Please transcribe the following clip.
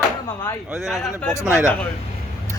ওই যে বক্স বানাইরা।